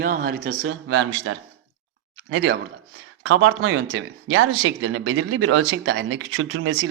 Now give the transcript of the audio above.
Haritası vermişler. Ne diyor burada? Kabartma yöntemi. Yeryüzü şekillerini belirli bir ölçek dahilinde küçültülmesiyle.